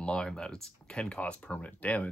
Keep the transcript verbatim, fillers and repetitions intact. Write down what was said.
Mind that it can cause permanent damage.